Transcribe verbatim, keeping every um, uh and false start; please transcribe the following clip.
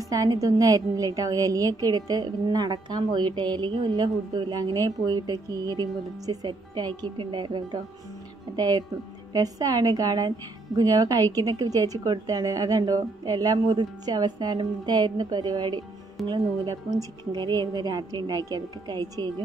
അവസാനം ഇതൊന്നും ആയിരുന്നില്ല കേട്ടോ. ഇലയൊക്കെ എടുത്ത് പിന്നെ നടക്കാൻ പോയിട്ട് ഇലയും ഇല്ല ഫുഡും ഇല്ല, അങ്ങനെ പോയിട്ട് കീറി മുറിച്ച് സെറ്റാക്കിയിട്ടുണ്ടായിരുന്നു കേട്ടോ. അതായിരുന്നു രസമാണ് കാണാൻ. കുഞ്ഞാവ കഴിക്കുന്നൊക്കെ വിചാരിച്ച് കൊടുത്താണ്, അതുണ്ടോ എല്ലാം മുറിച്ച് അവസാനം ഇതായിരുന്നു പരിപാടി. ഞങ്ങൾ നൂലപ്പവും ചിക്കൻ കറിയായിരുന്നു രാത്രി ഉണ്ടാക്കി, അതൊക്കെ കഴിച്ച് കഴിഞ്ഞു.